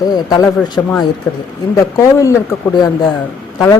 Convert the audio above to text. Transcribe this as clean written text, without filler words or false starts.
தலவிருட்சமாக இருக்கிறது. இந்த கோவிலில் இருக்கக்கூடிய அந்த தல